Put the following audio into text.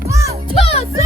2, 3.